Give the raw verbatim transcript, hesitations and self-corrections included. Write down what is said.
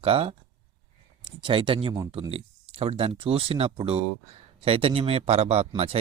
చైతన్యం ఉంటుంది. కాబట్టి దాన్ని చూసినప్పుడు చైతన్యమే పరమాత్మ.